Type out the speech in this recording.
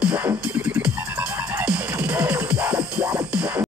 (no speech)